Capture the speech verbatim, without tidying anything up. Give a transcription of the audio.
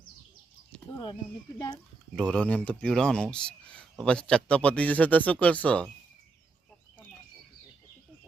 ઢોરોને પીડાણ. ઢોરોને એમ તો પીવડાવવાનું, પછી ચકતો પતી જશે તો શું કરશો?